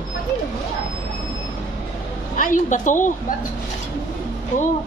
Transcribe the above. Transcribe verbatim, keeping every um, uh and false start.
Ah, yung bato. Bato. Oh.